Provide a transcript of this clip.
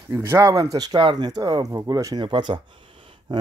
Grzałem te szklarnie, to w ogóle się nie opłaca.